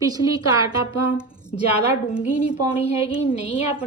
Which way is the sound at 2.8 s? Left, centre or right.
Left.